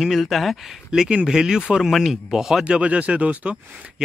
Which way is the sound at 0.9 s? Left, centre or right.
Right.